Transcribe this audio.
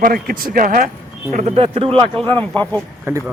பாருங்க, கிட்ஸுக்காக கிட்டத்தட்ட திருவிழாக்கள் தான் நம்ம பார்ப்போம். கண்டிப்பாக.